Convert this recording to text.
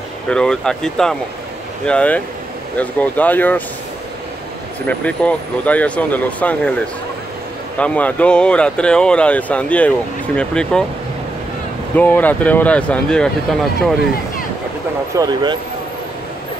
Pero aquí estamos. Mira, Let's go Dodgers. Si me explico, los Dodgers son de Los Ángeles. Estamos a 2 horas, 3 horas de San Diego. Si me explico, 2 horas, 3 horas de San Diego. Aquí están las choris. Aquí están las choris, ¿ves?